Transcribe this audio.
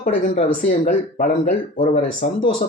படுகின்ற விஷயங்கள், பலன்கள் ஒருவரை சந்தோஷ.